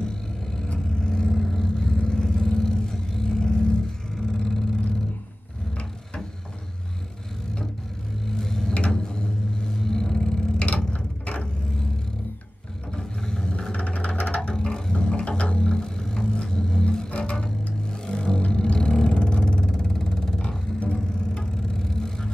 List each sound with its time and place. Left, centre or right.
0.0 s vehicle: centre
1.3 s vehicle: centre
1.8 s vehicle: centre
8.3 s a sound: centre
8.7 s vehicle: left
12.9 s music: centre
18.0 s vehicle: left
19.9 s music: centre
20.4 s music: left
21.7 s vehicle: centre